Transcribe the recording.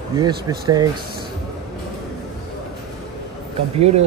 USB sticks, computer.